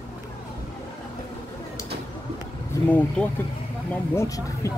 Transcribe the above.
Desmontou aqui um monte de.